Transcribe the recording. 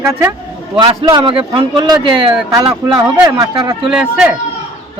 কাছে। ও আসলো, আমাকে ফোন করলো যে তালা খোলা হবে, মাস্টাররা চলে এসছে।